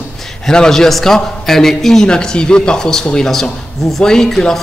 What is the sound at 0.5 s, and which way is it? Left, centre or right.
A woman's voice, centre.